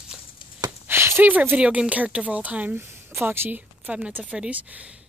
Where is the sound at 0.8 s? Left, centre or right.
Right.